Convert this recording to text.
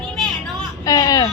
เออ